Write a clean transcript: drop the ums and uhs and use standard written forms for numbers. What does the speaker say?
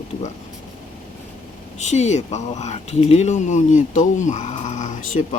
သူကရှစ်ရဲ့ပါဝါဒီလေးလုံးပေါင်းချင်း3မှာ8ပါ။